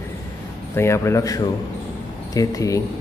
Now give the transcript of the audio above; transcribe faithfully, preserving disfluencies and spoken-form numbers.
તો અહીંયા આપણે લખશું, તેથી.